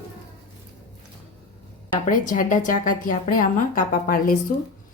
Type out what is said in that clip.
આપણે જાડા ચાકાથી આપણે આમાં કાપા પાડી લઈશું.